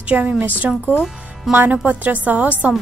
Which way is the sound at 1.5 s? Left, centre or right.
Centre.